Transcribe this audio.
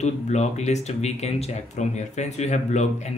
Bluetooth block list we can check from here. Friends, you have blocked any